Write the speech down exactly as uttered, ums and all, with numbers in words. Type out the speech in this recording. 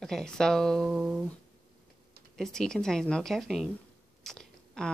Okay, so this tea contains no caffeine.